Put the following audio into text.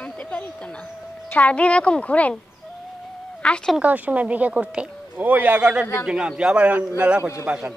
আনতে পারি তো না। সারাদিন এরকম ঘোরেন? আসছেন কত সময় ভিক্ষা করতে? ওই 11টার দিকে নামছি, আবার এখন মেলা করছে বাসা।